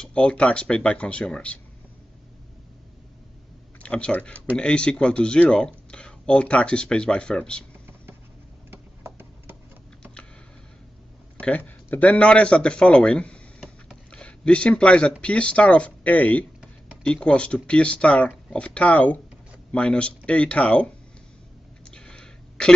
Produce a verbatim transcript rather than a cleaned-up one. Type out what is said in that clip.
all tax paid by consumers. I'm sorry, when A is equal to zero, all tax is paid by firms. Okay, but then notice that the following, this implies that P star of A equals to P star of tau minus A tau.